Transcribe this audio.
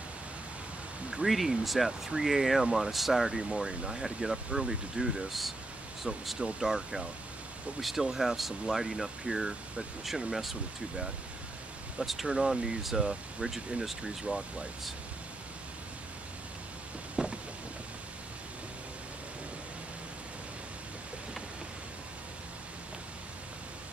Greetings at 3 a.m. on a Saturday morning. I had to get up early to do this, so it was still dark out. But we still have some lighting up here, but it shouldn't mess with it too bad. Let's turn on these Rigid Industries rock lights.